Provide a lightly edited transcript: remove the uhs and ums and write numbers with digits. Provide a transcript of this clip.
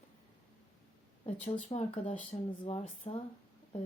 Çalışma arkadaşlarınız varsa.